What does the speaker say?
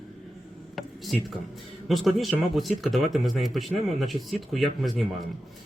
Сітка. Ну, складніше, мабуть, сітка, давайте ми з неї почнемо. Значить, сітку як ми знімаємо?